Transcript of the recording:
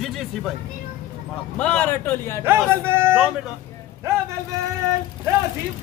جی، جی، حسیب بھائی۔ مار ڈھولیا۔ اے ولول۔ 2 منٹ۔ اے ولول، اے حسیب۔